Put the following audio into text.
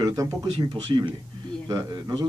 Pero tampoco es imposible. Bien. O sea, nosotros